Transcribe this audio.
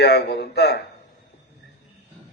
ಆಗ್ಬೋದಂತ.